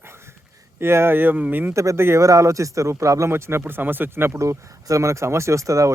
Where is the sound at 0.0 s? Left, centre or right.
Right.